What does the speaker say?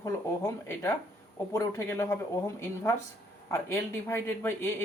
হলো ওহম, এটা ওপরে উঠে গেলে হবে ohm inverse, R L divided by A.